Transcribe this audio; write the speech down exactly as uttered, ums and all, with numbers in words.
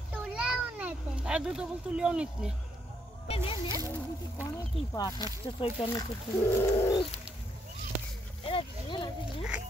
তুলেও নেতে। আর দুটো ফুল তুলেও নিস নে। কোনো কি পাঠ হচ্ছে চৈতন্য।